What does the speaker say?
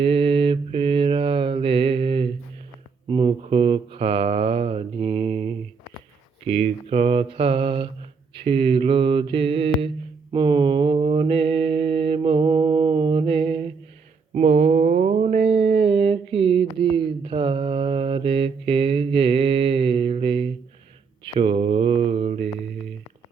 ফেরালে মুখখানি, কি কথা ছিল যে মনে মনে, মনে কি দ্বিধা রেখে গেলে চলে।